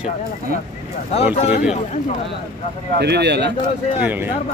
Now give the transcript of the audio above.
All 3 riyal. 3 riyal, huh? 3 riyal, yeah.